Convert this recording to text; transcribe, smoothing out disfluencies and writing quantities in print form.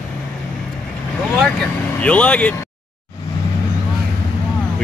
You'll like it. You'll like it.